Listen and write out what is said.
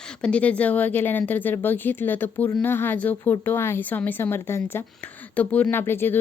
पण तिथे जवळ गेल्यानंतर जर बघितलं तर पूर्ण हा जो फोटो आहे स्वामी समर्थांचा तो पूर्ण आपले जे.